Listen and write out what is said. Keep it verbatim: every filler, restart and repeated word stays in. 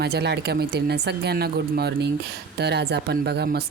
माझ्या लाडक्या मैत्रिणींना सगळ्यांना गुड मॉर्निंग. तर आज आपण बघा मस्त.